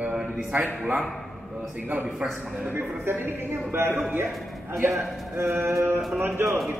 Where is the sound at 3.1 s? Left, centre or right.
Right.